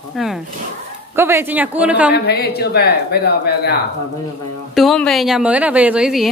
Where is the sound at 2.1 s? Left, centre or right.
Left.